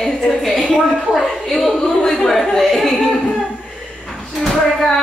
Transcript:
It's okay. Poor planning. It will be worth it. She's like,